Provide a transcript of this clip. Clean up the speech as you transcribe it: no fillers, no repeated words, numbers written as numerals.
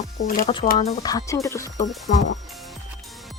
내가 좋아하는 거 다 챙겨줘서 너무 고마워.